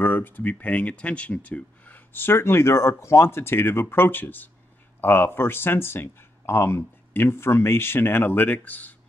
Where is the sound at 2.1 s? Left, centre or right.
Left.